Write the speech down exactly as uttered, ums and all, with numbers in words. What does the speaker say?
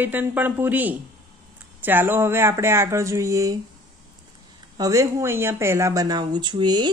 Pattern પણ પૂરી. ચાલો હવે આપણે આગળ જોઈએ. હવે હું અહીંયા પહેલાં બનાવું છું એ.